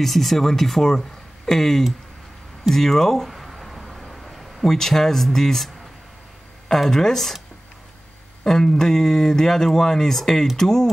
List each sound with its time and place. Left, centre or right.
0.0 s speech: centre
3.3 s a sound: centre
4.6 s speech: centre
6.7 s speech: centre
8.5 s speech: centre